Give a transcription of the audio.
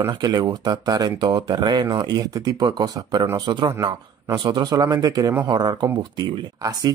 Que le gusta estar en todo terreno y este tipo de cosas, pero nosotros no. Nosotros solamente queremos ahorrar combustible. Así.